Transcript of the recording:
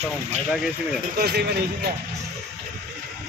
మైదాకేసింది కదా.